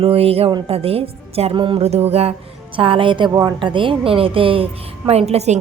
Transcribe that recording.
గ్లోయిగా ఉంటుంది, చర్మం మృదువుగా చాలా అయితే బాగుంటుంది. నేనైతే మా ఇంట్లో.